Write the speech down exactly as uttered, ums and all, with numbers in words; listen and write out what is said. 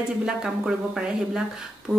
যিবিলাক কাম কৰিব পাৰে, সেইবিলাক।